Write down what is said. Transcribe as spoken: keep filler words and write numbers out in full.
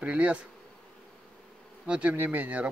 Прилез. Но тем не менее,